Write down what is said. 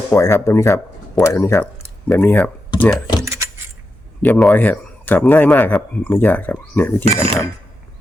ปล่อยครับแบบนี้ครับ ปล่อยแบบนี้ครับ แบบนี้ครับ เนี่ย เรียบร้อยครับครับง่ายมากครับไม่ยากครับเนี่ยวิธีการทำ